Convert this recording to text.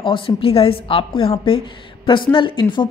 और simply guys आपको यहाँ पे पर्सनल इन्फो।